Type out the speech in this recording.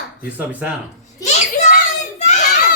Disservice.